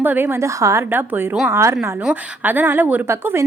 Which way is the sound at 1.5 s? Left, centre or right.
Right.